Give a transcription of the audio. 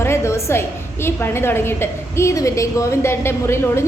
കുറേ ദിവസമായി ഈ പണി തുടങ്ങിയിട്ട്. ഗീതുവിന്റെയും ഗോവിന്ദന്റെ മുറിയിൽ ഒളിഞ്ഞു.